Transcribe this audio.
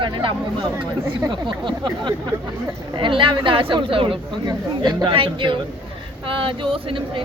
കണ്ടിട്ട് അമ്മൂമ്മ ഓർമ്മ വന്നു. എല്ലാവിധ ആശംസകളും. Thank you. ജോസിനും.